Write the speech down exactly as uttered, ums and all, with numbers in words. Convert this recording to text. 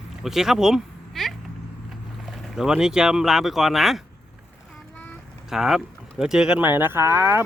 โอเคครับผม เดี๋ยววันนี้จะลาไปก่อนนะ ครับ เดี๋ยวเจอกันใหม่นะครับ